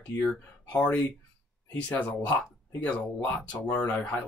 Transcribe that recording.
Year. Hardy, he has a lot. He has a lot to learn. I highly